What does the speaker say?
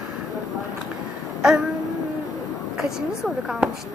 Kaçıncı soru kalmıştı?